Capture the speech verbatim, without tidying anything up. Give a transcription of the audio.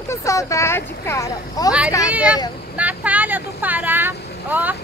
Com saudade, cara. Ó Maria, Natália do Pará, ó.